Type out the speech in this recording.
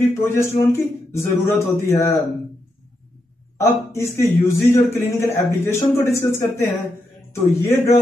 Progesterone की जरूरत होती है। अब इसके यूजेज और क्लिनिकल एप्लीकेशन को डिस्कस करते हैं। तो ये ड्रग।